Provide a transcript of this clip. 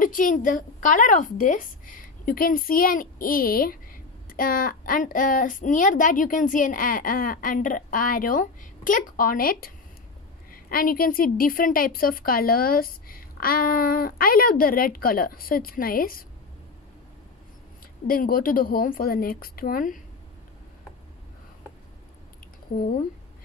To change the color of this, you can see an A, and near that you can see an under arrow. Click on it and you can see different types of colors. I love the red color, so it's nice. Then go to the home for the next one. Home.